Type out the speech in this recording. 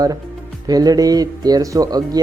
Bheldi 1311.